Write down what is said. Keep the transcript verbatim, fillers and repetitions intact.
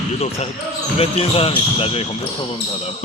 유독 자, 눈에 띄는 사람이 있으면 나중에 검색해보면 다 나오고.